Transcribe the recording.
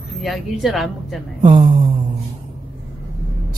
약 일절 안 먹잖아요.